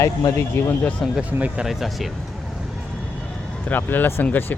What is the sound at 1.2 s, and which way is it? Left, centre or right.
Speech, centre.